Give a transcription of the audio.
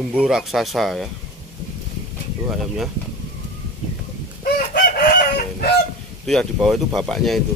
Jumbo raksasa ya. Itu ayamnya. Nah, ini. Itu yang di bawah itu bapaknya itu.